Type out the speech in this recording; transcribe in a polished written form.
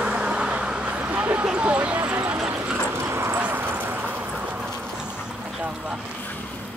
あかんわ。